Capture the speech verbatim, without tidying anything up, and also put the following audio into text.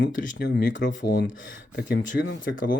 Внутрішньо мікрофон. Таким чином, ця колонка.